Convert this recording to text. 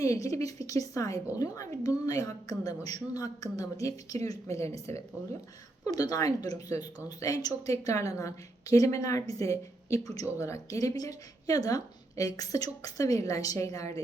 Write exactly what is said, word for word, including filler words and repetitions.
İlgili bir fikir sahibi oluyorlar ve bununla hakkında mı, şunun hakkında mı diye fikir yürütmelerine sebep oluyor. Burada da aynı durum söz konusu. En çok tekrarlanan kelimeler bize ipucu olarak gelebilir ya da kısa, çok kısa verilen şeylerde.